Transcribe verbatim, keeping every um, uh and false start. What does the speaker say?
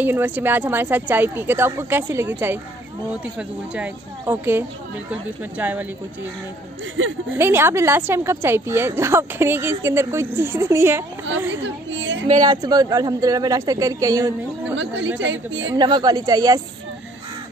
University में आज हमारे साथ चाय पी के, तो आपको कैसी लगी चाय? बहुत ही फजूल चाय थी। ओके। बिल्कुल भी उसमें चाय वाली कोई चीज़ नहीं थी। नहीं नहीं, आपने लास्ट टाइम कब चाय पी है जो आप कह रही हैं कि इसके अंदर कोई चीज़ नहीं है? आपने कब पी है? मैंने आज सुबह अल्हम्दुलिल्लाह मैं नाश्ता करके आई हूँ। नमक वाली चाय पी है? नमक वाली चाय, यस।